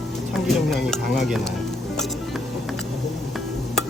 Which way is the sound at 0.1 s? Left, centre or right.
Centre.